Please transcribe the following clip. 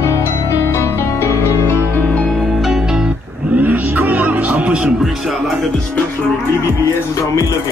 I'm pushing bricks out like a dispensary. BBBS is on me looking.